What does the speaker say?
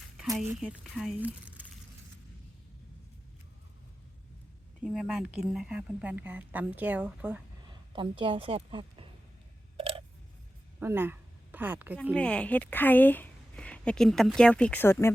ไข่เห็ดไข่ ที่แม่บ้านกินนะคะเพื่อนๆค่ะตำแจ่วเพื่อ ตำแจ่วแซ่บคัก นั่นน่ะถาดก็กินแหล่เห็ดไข่ อยากกินตำแจ่วพริกสดแม่